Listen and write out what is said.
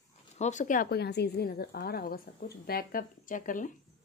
Hope so कि आपको यहाँ से इजीली नज़र आ रहा होगा सब कुछ। बैक का चेक कर लें।